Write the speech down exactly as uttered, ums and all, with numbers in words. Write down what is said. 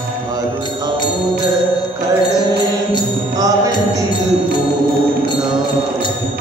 அருள் அமுத கடலில் அமிழ்ந்திடுவோம் நாம்.